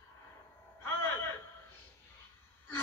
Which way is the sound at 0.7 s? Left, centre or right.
Left.